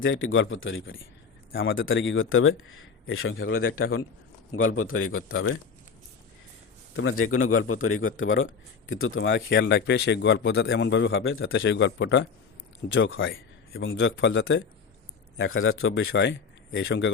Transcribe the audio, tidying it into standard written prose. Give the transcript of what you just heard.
দিয়ে একটি গল্প তৈরি করি। আমাদের তাহলে কী করতে হবে? এই সংখ্যাগুলো দিয়ে একটা এখন গল্প তৈরি করতে হবে। তোমরা যে কোনো গল্প তৈরি করতে পারো, কিন্তু তোমার খেয়াল রাখবে সেই গল্প যাতে এমনভাবে হবে যাতে সেই গল্পটা যোগ হয় এবং যোগফল যাতে 1024 হয়। এই সংখ্যা।